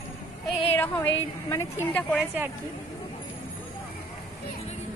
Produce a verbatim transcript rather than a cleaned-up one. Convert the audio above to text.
এই এরকম এই মানে থিমটা করেছে আর কি।